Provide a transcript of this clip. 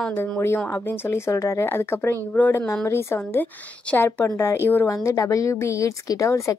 வந்து முடியும் அப்படின்னு சொல்லி சொல்கிறாரு. அதுக்கப்புறம் இவரோட மெமரிஸை வந்து ஷேர் பண்ணுறாரு. இவர் வந்து WB Yeats கிட்ட ஒரு